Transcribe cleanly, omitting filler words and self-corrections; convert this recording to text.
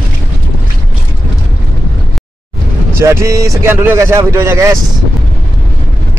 Jadi sekian dulu ya guys ya videonya guys.